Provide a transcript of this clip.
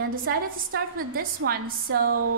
And decided to start with this one. So